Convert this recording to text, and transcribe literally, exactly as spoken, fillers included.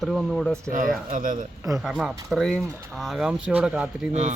വന്നിവിടെ stay. അതെ അതെ. കാരണം അത്രയും ആകാംക്ഷയോടെ കാത്തിരിക്കുന്ന ഒരു.